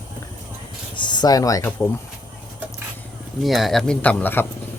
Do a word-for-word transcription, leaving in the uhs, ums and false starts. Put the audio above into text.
ใส่หน่อยครับผม เมียแอดมินต่ำแล้วครับ